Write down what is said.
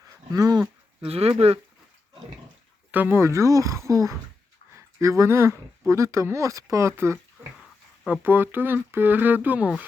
Ну, зроби там дюрку, і вони будуть там спати. А потім він передумав.